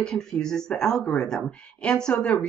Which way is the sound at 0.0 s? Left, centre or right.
Centre.